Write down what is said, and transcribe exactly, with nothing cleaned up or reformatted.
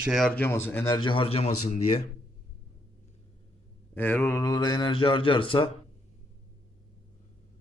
Şey harcamasın, enerji harcamasın diye. Eğer oralara enerji harcarsa.